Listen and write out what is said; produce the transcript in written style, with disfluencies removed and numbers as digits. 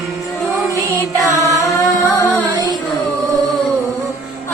তুমি তাই গো।